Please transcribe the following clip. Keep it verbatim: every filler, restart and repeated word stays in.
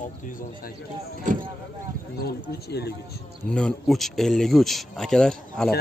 Olti yuz o'n sakkiz nol uch ellik uch. Nol uch ellik uch akalar, aloqa.